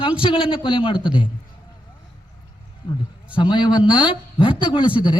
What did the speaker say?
ಆಕಾಂಕ್ಷೆಗಳನ್ನು ಕೊಲೆ ಮಾಡುತ್ತದೆ. ನೋಡಿ, ಸಮಯವನ್ನ ವ್ಯರ್ಥಗೊಳಿಸಿದರೆ.